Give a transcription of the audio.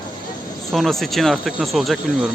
Sonrası için artık nasıl olacak bilmiyorum.